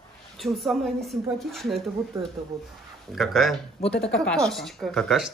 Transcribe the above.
Причем самое несимпатичное — это вот это вот. Какая? Вот эта какашка. Какашечка. Какашечка?